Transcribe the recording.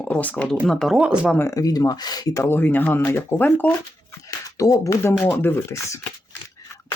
Розкладу на таро. З вами відьма і тарологиня Ганна Яковенко. То будемо дивитись.